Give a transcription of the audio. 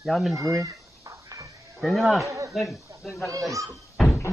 Yamèn bø. Kèní ma. Leng, leng, leng.